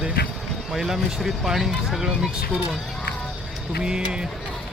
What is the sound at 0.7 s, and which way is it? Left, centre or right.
Speech, centre.